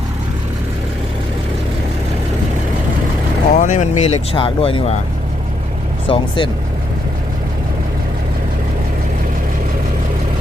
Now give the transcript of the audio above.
อ๋อ นี่มันมีเหล็กฉากด้วยนี่หว่า สองเส้น